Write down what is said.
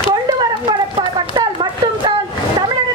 கொண்டு வரப்பட்டால் மட்டும்தான் தமிழக.